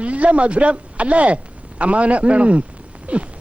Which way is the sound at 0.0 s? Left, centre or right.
Right.